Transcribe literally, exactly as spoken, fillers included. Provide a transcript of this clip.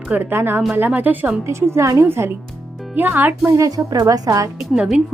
करताना मला माझ्या क्षमतेची जाणीव झाली. या आठ महिन्याच्या प्रवासात एक नवीन.